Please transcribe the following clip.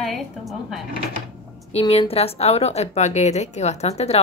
Esto, vamos a ver. Y mientras abro el paquete, que bastante trabajo.